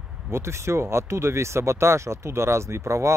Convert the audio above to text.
Вот и все. Оттуда весь саботаж, оттуда разные провалы.